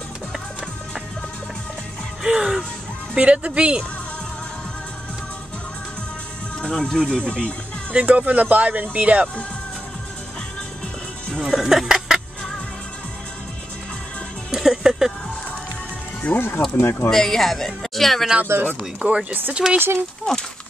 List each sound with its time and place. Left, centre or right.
2.2 s music: centre
3.2 s speech: right
6.6 s speech: centre
7.9 s speech: right
11.3 s speech: centre
14.5 s music: centre
16.2 s speech: left
16.7 s speech: left
17.1 s speech: centre
18.5 s speech: right
18.9 s speech: right
20.3 s speech: centre